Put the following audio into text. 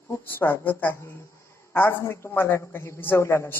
खूप स्वागत आहे. आज मी तुम्हाला काही भिजवलेला.